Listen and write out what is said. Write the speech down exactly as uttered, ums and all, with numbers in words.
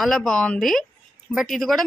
బాగుంది. బట్ ఇది కూడా.